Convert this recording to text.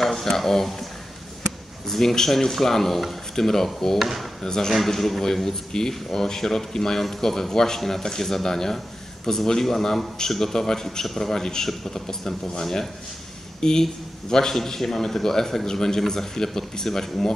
O zwiększeniu planu w tym roku Zarządu Dróg Wojewódzkich o środki majątkowe właśnie na takie zadania pozwoliła nam przygotować i przeprowadzić szybko to postępowanie. I właśnie dzisiaj mamy tego efekt, że będziemy za chwilę podpisywać umowę.